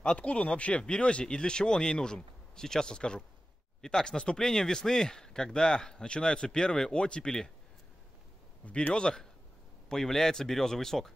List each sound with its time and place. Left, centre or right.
0.0 s speech: left
8.9 s speech: centre